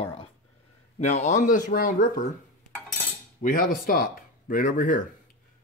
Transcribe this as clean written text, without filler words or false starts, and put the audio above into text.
Off. Now on this round ripper, we have a stop right over here.